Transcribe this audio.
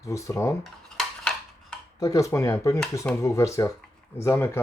Z dwóch stron. Tak jak wspomniałem, pojemniczki są w dwóch wersjach zamykane.